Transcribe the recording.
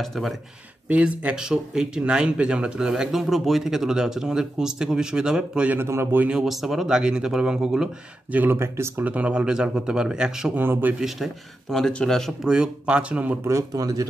আসতে পারে। পেজ 189 পেজে আমরা চলে যাবো। একদম পুরো বই থেকে তুলে দেওয়া হচ্ছে, তোমাদের খুঁজতে খুবই সুবিধা হবে। প্রয়োজনে তোমরা বই নিয়েও বসতে পারো, দাগিয়ে নিতে পারবে অঙ্কগুলো, যেগুলো প্র্যাকটিস করলে তোমরা ভালো রেজাল্ট করতে পারবে। 189 পৃষ্ঠায় তোমাদের চলে আসো, প্রয়োগ 5 নম্বর প্রয়োগ তোমাদের যেটা।